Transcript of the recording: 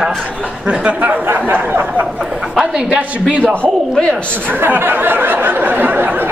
I think that should be the whole list.